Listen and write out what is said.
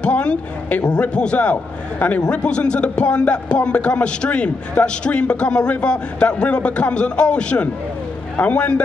Pond, it ripples out. And it ripples into the pond, that pond become a stream. That stream become a river, that river becomes an ocean. And when the